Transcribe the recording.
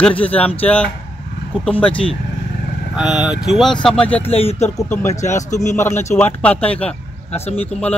गरजेचं आहे. आमच्या कुटुंबाची किंवा समाजातल्या इतर कुटुंबाची आज तुम्ही मरणाची वाट पाहताय का, असं मी तुम्हाला.